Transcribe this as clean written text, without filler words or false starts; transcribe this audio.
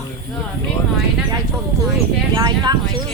เออมีหอยนะ ยายชมซื้อยายตั้งซื้อ